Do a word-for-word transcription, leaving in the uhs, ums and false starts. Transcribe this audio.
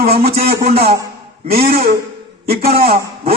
వమ్ము చేయకుండా మీరు ఇక్కడ.